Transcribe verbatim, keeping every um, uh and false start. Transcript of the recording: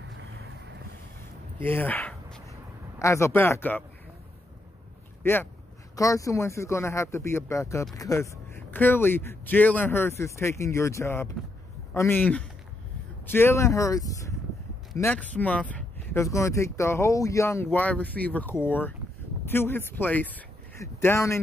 Yeah. As a backup. Yeah. Carson Wentz is gonna have to be a backup because clearly Jalen Hurts is taking your job. I mean, Jalen Hurts next month is gonna take the whole young wide receiver corps to his place down in